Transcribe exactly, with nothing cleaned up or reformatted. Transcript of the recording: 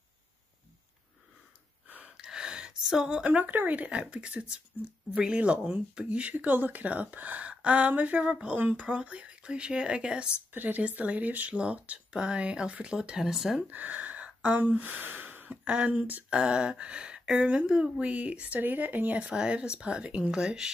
So I'm not going to read it out because it's really long, but you should go look it up. Uh, my favourite poem, probably a bit cliche, I guess, but it is The Lady of Shalott by Alfred Lord Tennyson. Um, and uh, I remember we studied it in year five as part of English.